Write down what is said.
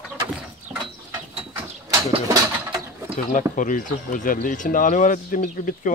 Görüyorsunuz. Tırnak koruyucu özelliği. İçinde aloe vera dediğimiz bir bitki var.